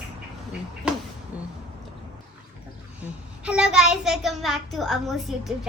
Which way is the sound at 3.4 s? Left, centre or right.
Centre.